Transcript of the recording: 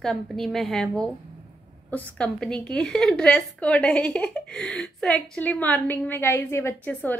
Company में है वो, उस कंपनी की ड्रेस कोड है ये। So actually morning में गाइस ये बच्चे सो